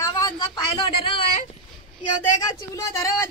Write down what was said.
अब हम सब पहलो डरो है, यो देखा चूल्हो धरो है।